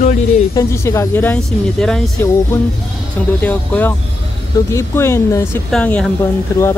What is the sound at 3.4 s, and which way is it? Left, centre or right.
Speech, centre.